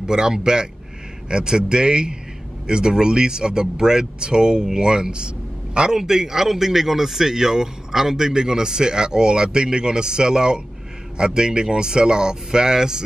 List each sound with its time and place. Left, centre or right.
0.0 s a man's voice: centre